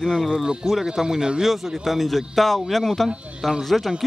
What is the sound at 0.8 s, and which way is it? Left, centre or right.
Speech, centre.